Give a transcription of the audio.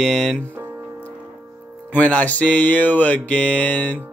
When I see you again.